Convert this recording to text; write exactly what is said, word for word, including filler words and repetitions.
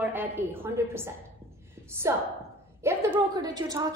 Are at a hundred percent. So if the broker that you're talking